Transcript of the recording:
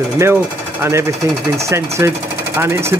The mill and everything's been centered, and it's a